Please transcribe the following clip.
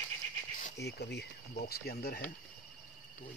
एक अभी बॉक्स के अंदर है। तो।